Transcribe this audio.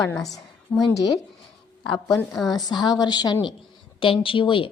50. म्हणजे आपण 6 वर्षांनी त्यांची वय.